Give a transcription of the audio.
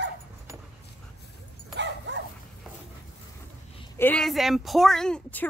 It is important to